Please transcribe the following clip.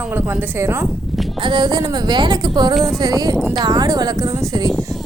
உங்களுக்கு வந்து சேரும். அதாவது நம்ம வேலைக்கு போகிறதும் சரி, இந்த ஆடு வளர்க்குறதும் சரி.